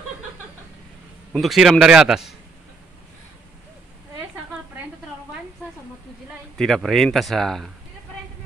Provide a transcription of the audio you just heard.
Untuk siram dari atas. Saya kalau perintah terlalu banyak, saya sama tujuh lagi. Tidak perintah, sa. Tidak perintah.